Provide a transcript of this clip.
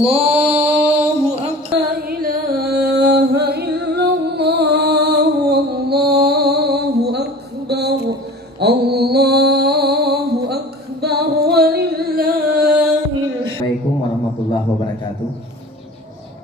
Allahu akbar, la ilaha illallah, wallahu akbar, Allahu akbar, walillahil. Assalamualaikum warahmatullahi wabarakatuh.